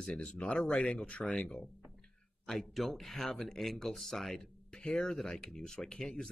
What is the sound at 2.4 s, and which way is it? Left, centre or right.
Speech, centre.